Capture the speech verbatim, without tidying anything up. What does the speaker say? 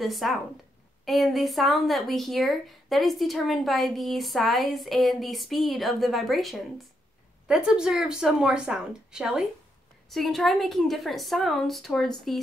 The sound. And the sound that we hear, that is determined by the size and the speed of the vibrations. Let's observe some more sound, shall we? So you can try making different sounds towards the